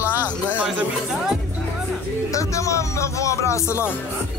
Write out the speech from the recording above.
Lá, né? Faz amizade. Eu dei um abraço lá.